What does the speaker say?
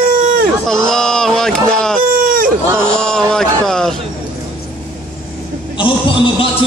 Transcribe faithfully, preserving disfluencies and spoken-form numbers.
Allahu Akbar. Allahu Akbar. I hope what I'm about to